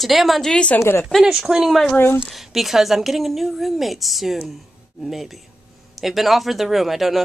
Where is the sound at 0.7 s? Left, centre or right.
Left.